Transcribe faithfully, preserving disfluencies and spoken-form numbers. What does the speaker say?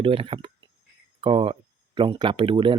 ด้วยนะครับ ก็ลองกลับไปดูด้วย